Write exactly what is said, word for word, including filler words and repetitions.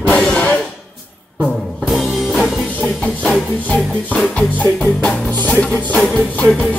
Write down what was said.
Shake it, shake it, shake it, shake it, shake it, shake it, shake it, shake it, shake it.